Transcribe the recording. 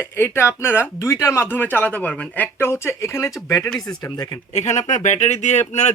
এটা আপনারা দুইটার মাধ্যমে চালাতে পারবেন। একটা হচ্ছে এখানে হচ্ছে ব্যাটারি সিস্টেম, দেখেন এখানে আপনার ব্যাটারি দিয়ে আপনারা।